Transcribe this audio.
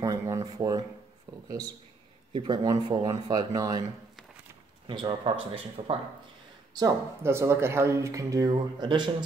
0.14, focus, 3.14159 is our approximation for pi. So that's a look at how you can do addition,